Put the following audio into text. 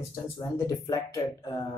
Instance, when they deflected